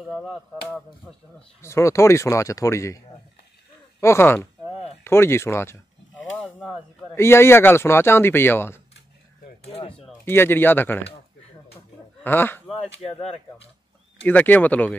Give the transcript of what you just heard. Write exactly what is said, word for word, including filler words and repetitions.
हालात खराब है। सुनो थोड़ी सुना चा थोड़ी जी। ओ खान थोड़ी जी सुना चा। आवाज ना इया इया गल सुना चा, आंदी पई आवाज। इया जड़ी आधा खड़ा है। हाँ इसदा क्या मतलब है?